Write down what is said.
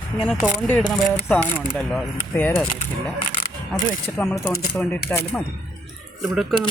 ഇങ്ങനെ തോണ്ടിയിടുന്ന വേറൊരു സാധനം ഉണ്ടല്ലോ, അതിന് പേരറിയത്തില്ല. അത് വെച്ചിട്ട് നമ്മൾ തോണ്ടി തോണ്ടിയിട്ടാലും മതി. ഇവിടെയൊക്കെ.